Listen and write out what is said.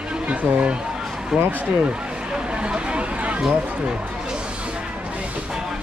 It's a lobster. Lobster.